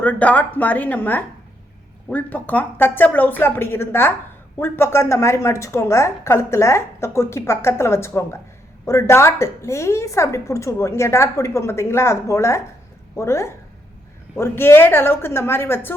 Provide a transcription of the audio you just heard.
ஒரு டாட் மாதிரி நம்ம உள்பக்கம் தச்ச ப்ளவுஸில் அப்படி இருந்தால் உள்பக்கம் இந்த மாதிரி மடிச்சுக்கோங்க. கழுத்தில் இந்த கொக்கி பக்கத்தில் வச்சுக்கோங்க. ஒரு டாட்டு லேசாக அப்படி பிடிச்சி விடுவோம். இங்கே டாட் பிடிப்போம் பார்த்தீங்களா, அது போல் ஒரு கேடு அளவுக்கு இந்த மாதிரி வச்சு.